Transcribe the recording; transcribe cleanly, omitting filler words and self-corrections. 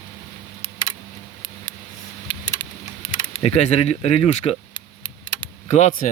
Якась релюшка клацає.